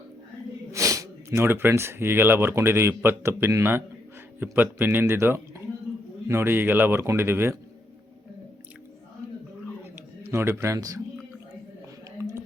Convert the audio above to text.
ನೋಡಿ ಫ್ರೆಂಡ್ಸ್, ಈಗೆಲ್ಲ ಬರ್ಕೊಂಡಿದ್ದೀವಿ 20 ಪಿನ್ನ, 20 ಪಿನ್ನಿಂದಿದು. ನೋಡಿ, ಈಗೆಲ್ಲ ಬರ್ಕೊಂಡಿದ್ದೀವಿ ನೋಡಿ ಫ್ರೆಂಡ್ಸ್.